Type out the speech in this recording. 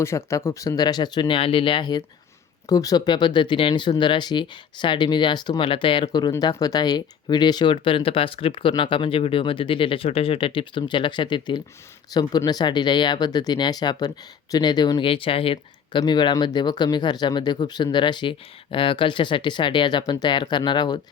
शकता, खूप सुंदर अशा चुन्या आलेल्या आहेत. खूप सोप्या पद्धतीने आणि सुंदर अशी साडी मी आज तुम्हाला तयार करून दाखवत आहे. व्हिडिओ शेवटपर्यंत पहा, स्क्रिप्ट करू नका, म्हणजे व्हिडिओमध्ये दिलेल्या छोट्या छोट्या टिप्स तुमच्या लक्षात येतील. संपूर्ण साडीला या पद्धतीने अशा आपण चुन्या देऊन घ्यायच्या आहेत. कमी वेळामध्ये व कमी खर्चामध्ये खूप सुंदर अशी कलशासाठी साडी आज आपण तयार करणार आहोत.